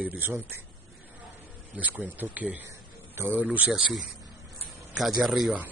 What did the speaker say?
Horizonte. Les cuento que todo luce así, calle arriba.